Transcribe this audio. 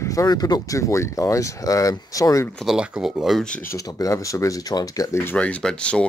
Very productive week, guys. Sorry for the lack of uploads. It's just I've been ever so busy trying to get these raised beds sorted.